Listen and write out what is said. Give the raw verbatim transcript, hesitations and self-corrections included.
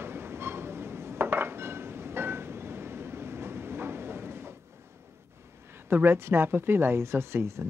The red snapper fillets are seasoned.